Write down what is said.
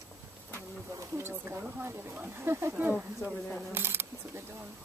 We'll just go behind everyone. Oh, it's over there now. That's what they're doing.